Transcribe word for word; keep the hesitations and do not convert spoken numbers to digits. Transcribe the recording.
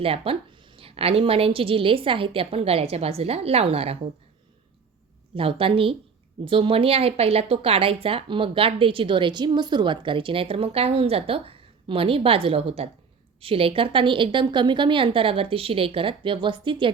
आपण आणि मण्यांची जी लेस आहे ती आपण गळ्याच्या बाजूला लावणार आहोत. लावताना जो मणी आहे पहिला तो काढायचा, मग गाठ द्यायची दोऱ्याची, मग सुरुवात करायची, नाहीतर मग काय होऊन जातं, मणी बाजूला होतात. शिलाई करताना एकदम कमी कमी अंतरावरती शिलाई करत व्यवस्थित या.